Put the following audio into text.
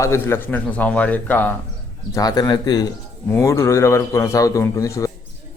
లక్ష్మీనరసింహ స్వామి వారి యొక్క జాతర అనేది 3 రోజుల వరకు కొనసాగుతూ ఉంటుంది.